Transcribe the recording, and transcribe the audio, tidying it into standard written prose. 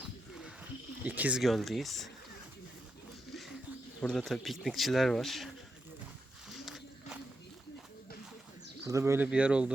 İkizgöl'deyiz. Burada tabii piknikçiler var. Burada böyle bir yer oldu.